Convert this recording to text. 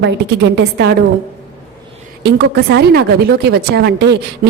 బయటికి గెంటేస్తాడు. ఇంకొకసారి నా గదిలోకి వచ్చావంటే నీ